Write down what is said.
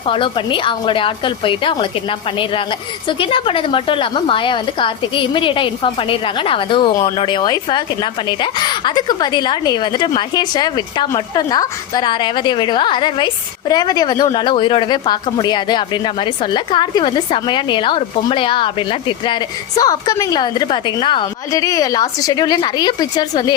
Follow பண்ணி அவங்களுடைய ஆட்கள் போயிட்டு அவங்களை கிட்னாப் பண்ணிடுறாங்க. ஸோ கிட்னாப் பண்ணது மட்டும் இல்லாமல் மாயா வந்து கார்த்திக்கு இமீடியட்டாக இன்ஃபார்ம் பண்ணிடுறாங்க, நான் வந்து உன்னுடைய ஒய்ஃபை கிட்னாப் பண்ணிட்டேன், அதுக்கு பதிலாக நீ வந்துட்டு மகேஷை விட்டால் மட்டும்தான் நான் ரேவதியை விடுவேன், அதர்வைஸ் ரேவதியை வந்து உன்னால் உயிரோடவே பார்க்க முடியாது அப்படின்ற மாதிரி சொல்ல கார்த்தி வந்து செமையா நீலாம் ஒரு பொம்பளையா அப்படின்லாம் திட்டுறாரு. ஸோ அப்கமிங்ல வந்துட்டு பார்த்தீங்கன்னா ஆல்ரெடி லாஸ்ட் ஷெடியூல்ல நிறைய பிக்சர்ஸ் வந்து